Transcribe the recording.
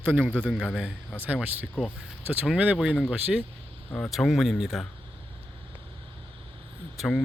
어떤 용도든 간에 사용하실 수 있고, 저 정면에 보이는 것이 정문입니다. 정문.